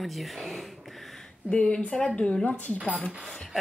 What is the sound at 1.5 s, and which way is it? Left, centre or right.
Speech, centre.